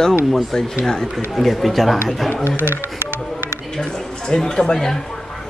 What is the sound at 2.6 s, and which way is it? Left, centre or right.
Speech, right.